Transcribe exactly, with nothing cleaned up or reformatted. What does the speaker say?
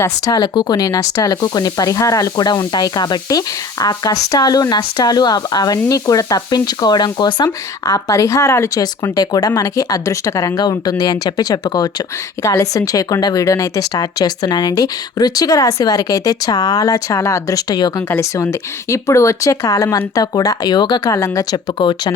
కష్టాలకు, కొన్ని నష్టాలకు కొన్ని పరిహారాలు కూడా ఉంటాయి. కాబట్టి ఆ కష్టాలు నష్టాలు అవన్నీ కూడా తప్పించుకోవడం కోసం ఆ పరిహారాలు చేసుకుంటే కూడా మనకి అదృష్టకరంగా ఉంటుంది అని చెప్పి చెప్పుకోవచ్చు. ఇక ఆలస్యం చేయకుండా వీడియోనైతే స్టార్ట్ చేస్తున్నానండి. వృశ్చిక రాశి వారికి అయితే చాలా చాలా అదృష్ట యోగం కలిసి ఉంది. ఇప్పుడు వచ్చే కాలం అంతా కూడా యోగ కాలంగా చెప్పుకోవచ్చు.